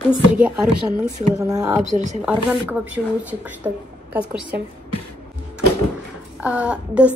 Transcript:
Мен сіздерге Аружанның сыйлығына обзор жасаймын. Аружандікі вообще өте күшті. Қазір көрсетемін.